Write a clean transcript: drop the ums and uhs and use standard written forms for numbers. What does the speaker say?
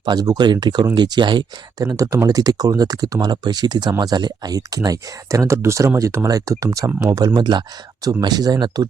पासबुकवर एंट्री करून घ्यायची आहे. त्यानंतर तुम्हाला तिथे कळून जाते की तुम्हाला पैसे ते जमा झाले आहेत की नाही. त्यानंतर दुसरं म्हणजे तुम्हाला इथं तुमचा मोबाईलमधला जो मेसेज आहे ना, तो.